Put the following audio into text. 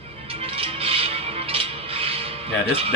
Yeah,